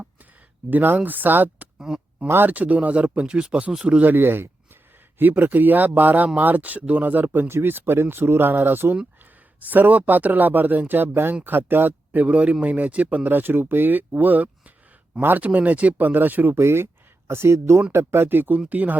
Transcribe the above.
दिनांक 7 मार्च 2025पासून सुरू झाली आहे. ही प्रक्रिया 12 मार्च 2025पर्यंत सुरू राहणार असून सर्व पात्र लाभार्थ्यांच्या बँक खात्यात फेब्रुवारी महिन्याचे 1500 रुपये व मार्च महिन्याचे 1500 रुपये असे दोन टप्प्यात एकूण तीन